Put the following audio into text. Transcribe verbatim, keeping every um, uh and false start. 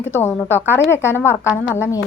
എനിക്ക് തോന്നുന്നു കേട്ടോ. കറി വെക്കാനും വറക്കാനും നല്ല മീൻ.